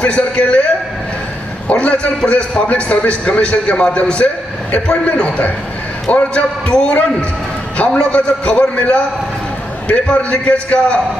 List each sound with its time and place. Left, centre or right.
0.0 s a man's voice: left
1.7 s a man's voice: left